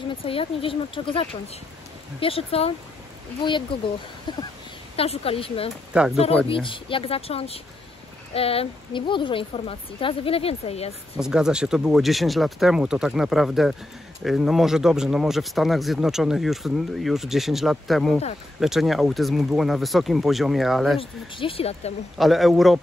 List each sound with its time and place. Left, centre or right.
0.1 s speech: centre
4.3 s a sound: centre
4.9 s speech: left
5.9 s speech: centre
6.5 s speech: centre
11.1 s speech: centre
21.0 s speech: centre
22.1 s speech: centre